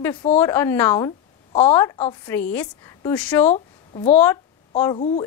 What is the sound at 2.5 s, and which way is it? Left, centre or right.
A woman's voice, centre.